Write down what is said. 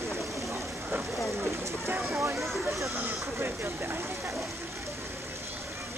ちっちゃい子はいなくなっちゃったね。隠れてやって。あ、いたいた。